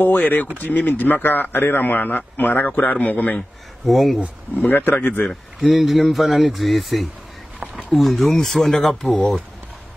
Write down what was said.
Here kuti mimi ndimakarera mwana, mwana akakura ari mumaoko menyu? Hongu. Mungatirakidze here? Ini ndine mufananidzo yese. Uyu ndomusi wandakapiwa uyu.